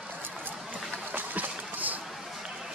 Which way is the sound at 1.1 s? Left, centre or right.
Right.